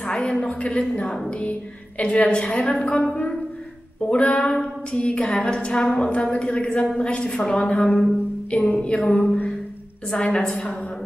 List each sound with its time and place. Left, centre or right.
0.0 s a woman's voice: centre
8.5 s music: left
8.8 s a woman's voice: left